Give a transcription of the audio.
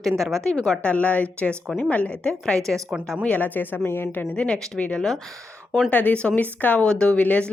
తర్వాత ఇవి గొట్టాల్లో ఇచ్చేసుకొని మళ్ళీ అయితే ఫ్రై చేసుకుంటాము. ఎలా చేసాము ఏంటి అనేది నెక్స్ట్ వీడియోలో ఉంటుంది. సో మిస్ కావద్దు. విలేజ్.